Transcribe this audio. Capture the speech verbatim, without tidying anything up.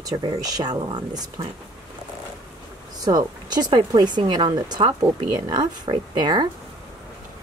Are very shallow on this plant. So just by placing it on the top will be enough right there.